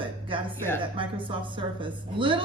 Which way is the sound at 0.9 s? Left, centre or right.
Centre.